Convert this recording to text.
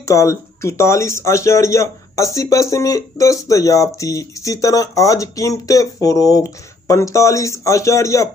कल 44.80 पैसे में दस्तयाब थी। इसी तरह आज कीमत फ़रोख्त 45।